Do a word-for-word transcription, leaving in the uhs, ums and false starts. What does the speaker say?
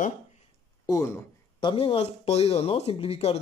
uno. También has podido, ¿no?, simplificar.